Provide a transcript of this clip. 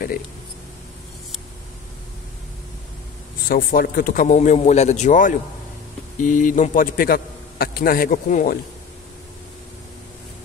Pera aí. Saiu fora porque eu tô com a mão meio molhada de óleo e não pode pegar aqui na régua com óleo.